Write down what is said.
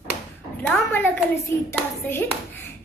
Ram Lakhan Sita सहित।